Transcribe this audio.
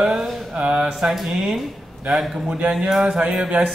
Sign in dan kemudiannya saya biasa.